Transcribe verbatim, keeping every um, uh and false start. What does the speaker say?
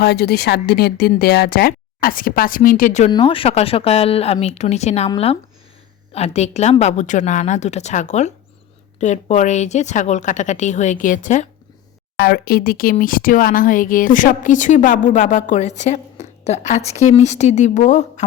হয় যদি সাত দিনের দিন দেয়া যায়। আজকে পাঁচ মিনিটের জন্য সকাল সকাল আমি একটু নিচে নামলাম আর দেখলাম বাবুর জন্য আনা দুটো ছাগল। তো এরপরে এই যে ছাগল কাটাকাটি হয়ে গিয়েছে, আর এইদিকে মিষ্টিও আনা হয়ে গিয়েছে। তো সব কিছুই বাবুর বাবা করেছে। তো আজকে মিষ্টি দিব।